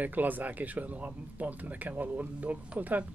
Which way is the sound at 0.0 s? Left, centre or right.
Right.